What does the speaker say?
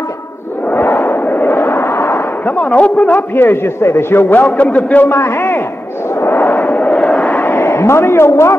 Come on, open up here as you say this. You're welcome to fill my hands. Money, you're welcome.